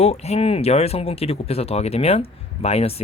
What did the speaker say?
행열 성분끼리 곱해서 더하게 되면 마이너스.